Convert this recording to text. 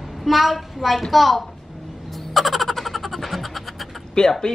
ខ្មោចវាយក ពាក្យពី